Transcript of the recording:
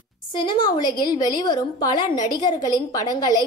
cinema உலகில் வெளிவரும் பல நடிகர்களின் படங்களை